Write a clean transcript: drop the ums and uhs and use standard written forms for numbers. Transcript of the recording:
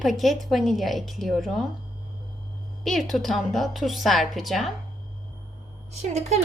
Paket vanilya ekliyorum. Bir tutam da tuz serpeceğim. Şimdi